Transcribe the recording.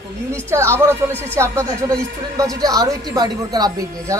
ইউনিস্টার আবারও চলে এসেছি আপনাদের জন্য স্টুডেন্ট বাজেটে আরও একটি বাড়ি বোরকার আপডেট নিয়ে। যারা